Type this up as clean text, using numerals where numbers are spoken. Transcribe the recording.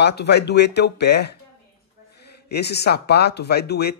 Vai doer teu pé. Esse sapato vai doer.